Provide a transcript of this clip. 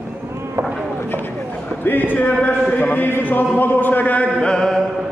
Dicsértessék Jézus az magos egekben!